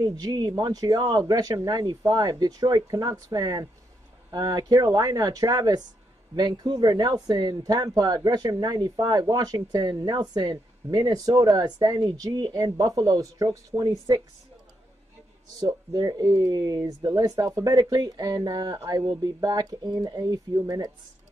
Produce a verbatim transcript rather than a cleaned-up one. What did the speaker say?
G, Montreal, Gresham ninety-five, Detroit, Canucks fan, uh, Carolina, Travis, Vancouver, Nelson, Tampa, Gresham ninety-five, Washington, Nelson, Minnesota, Stanley G, and Buffalo, Strokes twenty-six. So there is the list alphabetically, and uh, I will be back in a few minutes.